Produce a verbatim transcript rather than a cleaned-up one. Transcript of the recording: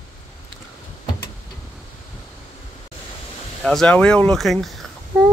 How's our eel looking?